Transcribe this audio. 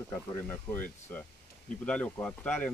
Который находится неподалеку от Таллина.